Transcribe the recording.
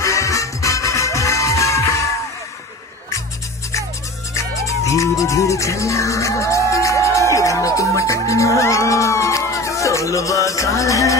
धीरे धीरे चलना, क्यों न तुम अटकना, 16वां साल है।